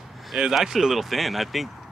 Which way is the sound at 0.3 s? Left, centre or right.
Centre.